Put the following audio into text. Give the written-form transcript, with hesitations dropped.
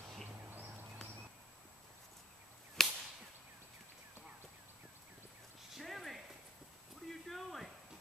Jimmy, what are you doing?